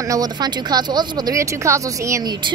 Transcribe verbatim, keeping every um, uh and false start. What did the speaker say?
Don't know what the front two cars was, but the rear two cars was E M U two.